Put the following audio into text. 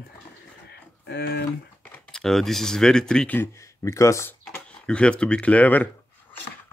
This is very tricky because you have to be clever.